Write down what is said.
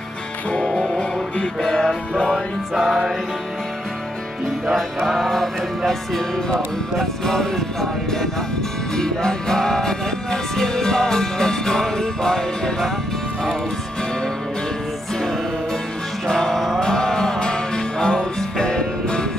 Wo die Bergleut sein, die da graben das Silber und das Gold bei der Nacht, die da graben das Silber und das Gold bei der Nacht, aus Felsenstein, aus Felsenstein.